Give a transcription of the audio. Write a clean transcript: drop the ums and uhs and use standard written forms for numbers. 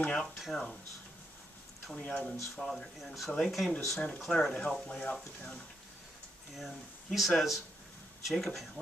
Out towns, Tony Ivan's father. And so they came to Santa Clara to help lay out the town. And he says, Jacob Hanley.